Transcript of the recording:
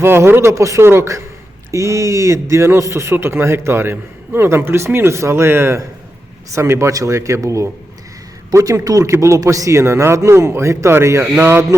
Два города по 40 і 90 соток на гектарі. Ну, там плюс-мінус, але самі бачили, яке було. Потім турки було посіяно. На одному гектарі, на одному.